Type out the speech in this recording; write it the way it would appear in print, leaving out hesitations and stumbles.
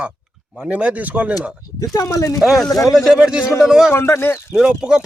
Money మీద తీసుకోవాలి నేను. మళ్ళీ జేబులో చేపెట్టి తీసుకుంటాను. నేను ఒప్పుకో.